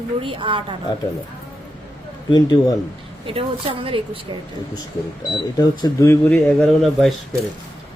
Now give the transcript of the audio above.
ভরি 8 আনা। 8 আনা, 21। এটা হচ্ছে আমাদের 21 ক্যারেট। 21 ক্যারেট। আর এটা হচ্ছে 2 ভরি 11 আনা 22 ক্যারেট।